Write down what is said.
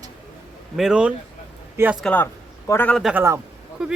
Maroon, পেঁয়াজ colour. কটা colour দেখালাম? খুবই।